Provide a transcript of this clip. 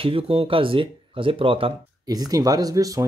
Com o KZ Pro, tá? Existem várias versões.